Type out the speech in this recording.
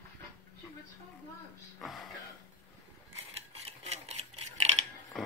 Gee, what's full gloves?